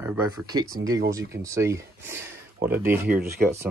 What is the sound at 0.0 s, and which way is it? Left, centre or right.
Speech, centre.